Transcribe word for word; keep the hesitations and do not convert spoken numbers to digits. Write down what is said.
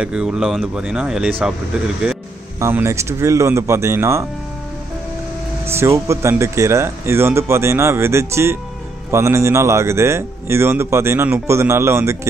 உள்ளே வந்து பார்த்திங்கன்னா இலையை சாப்பிட்டுட்டு இருக்குது. நாம் நெக்ஸ்ட் ஃபீல்டு வந்து பார்த்திங்கன்னா சிவப்பு தண்டுக்கீரை. இது வந்து பார்த்திங்கன்னா விதைச்சி பதினஞ்சு நாள் ஆகுது. இது வந்து பார்த்திங்கன்னா முப்பது நாளில் வந்து.